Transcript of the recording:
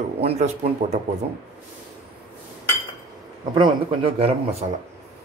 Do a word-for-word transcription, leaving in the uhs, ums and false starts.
ஒன்றரை ஸ்பூன் போட்டால் போதும். அப்புறம் வந்து கொஞ்சம் கரம் மசாலா.